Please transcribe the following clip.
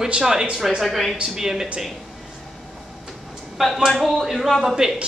Which our X-rays are going to be emitting. But my hole is rather big.